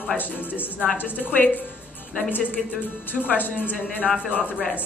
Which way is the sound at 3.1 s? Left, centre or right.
Left.